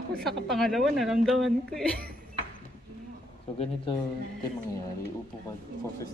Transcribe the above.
Ako sa pangalawa, naramdaman ko eh. So ganito ito mangyayari. Upo ka for